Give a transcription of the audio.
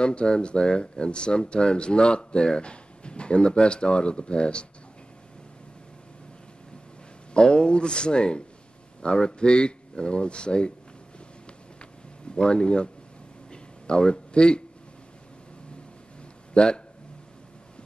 Sometimes there and sometimes not there in the best art of the past. All the same, I repeat, and I want to say, winding up, I repeat that.